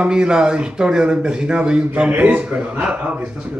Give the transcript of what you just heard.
A mí la historia del empecinado y un tambo. ¿Queréis? Perdonad, ah, que estás.